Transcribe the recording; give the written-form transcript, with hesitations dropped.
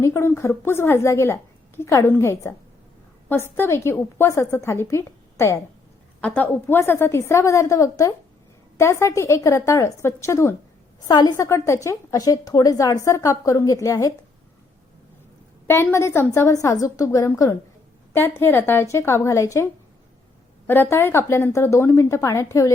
दोन्हीकडून खरपूस भाजला गेला की काढून घ्यायचा. मस्तपैकी उपवासाचं थालीपीठ तयार. आता उपवासाचा तिसरा पदार्थ बघतोय. त्यासाठी एक रताळ स्वच्छ धुवून सालीसकट त्याचे असे थोडे जाडसर काप करून घेतले आहेत. पॅनमध्ये चमचाभर साजूक तूप गरम करून त्यात हे रताळ्याचे काप घालायचे. रताळे कापल्यानंतर 2 मिनिटं पाण्यात ठेवले.